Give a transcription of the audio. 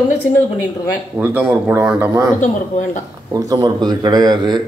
வந்து சின்னது பண்ணிட்டுருவேன். உளுத்தம் பருப்பு போட வேண்டாமா? உளுத்தம் பருப்பு வேண்டாம். உளுத்தம் பருப்பு இது கிடையாது.